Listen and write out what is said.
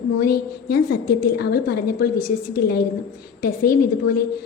മോനെ, ഞാൻ സത്യത്തിൽ അവൾ പറഞ്ഞപ്പോൾ വിശ്വസിച്ചിട്ടില്ലായിരുന്നു. ടെസയും ഇതുപോലെ.